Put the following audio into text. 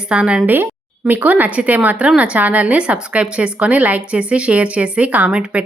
చేస్తానండి. మీకు నచ్చితే మాత్రం నా ఛానల్ని సబ్స్క్రైబ్ చేసుకొని, లైక్ చేసి, షేర్ చేసి, కామెంట్.